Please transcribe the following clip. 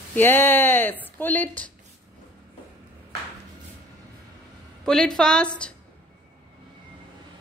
Yes, pull it. Pull it fast.